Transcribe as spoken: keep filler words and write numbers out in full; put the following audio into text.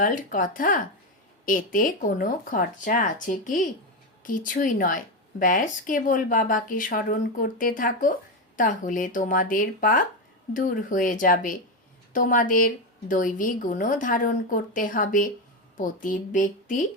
কথা, এতে কোনো খরচা আছে কি? কিছুই নয়। ব্যাস, কেবল বাবাকে স্মরণ করতে থাকো, তাহলে তোমাদের পাপ দূর হয়ে যাবে। তোমাদের দৈবী গুণও ধারণ করতে হবে। পতিত ব্যক্তি।